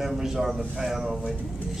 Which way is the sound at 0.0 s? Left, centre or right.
Centre.